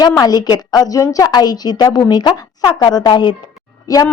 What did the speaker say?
या मालिकेत अर्जुनच्या आईची त्या भूमिका साकारत आहेत. या.